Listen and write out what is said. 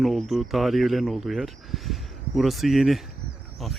Olduğu, tarihi evlerin olduğu yer. Burası yeni.